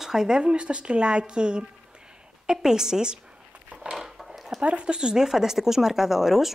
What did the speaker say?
Χαϊδεύουμε στο σκυλάκι. Επίσης, θα πάρω αυτούς τους δύο φανταστικούς μαρκαδόρους.